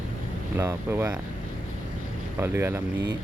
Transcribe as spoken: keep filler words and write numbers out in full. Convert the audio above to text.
รอเพื่อว่า พอเรือลำนี้